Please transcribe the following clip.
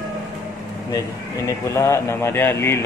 Ini pula nama dia Lilo.